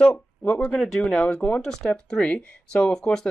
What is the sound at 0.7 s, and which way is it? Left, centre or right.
Speech, centre.